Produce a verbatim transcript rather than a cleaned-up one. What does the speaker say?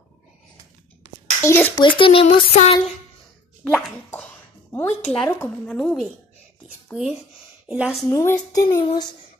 Y después tenemos al blanco, muy claro como una nube. Después en las nubes tenemos